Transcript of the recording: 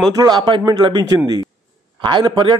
మంత్రుల అపాయింట్మెంట్ లభించింది. ఆయన పర్యటన.